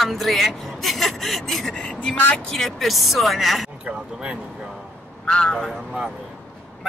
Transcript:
Andrie di macchine e persone. Comunque la domenica andare al mare. Ma